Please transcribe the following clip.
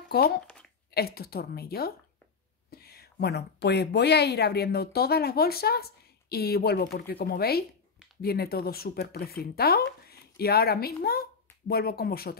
Con estos tornillos. Bueno, pues voy a ir abriendo todas las bolsas y vuelvo porque, como veis, viene todo súper precintado y ahora mismo vuelvo con vosotras.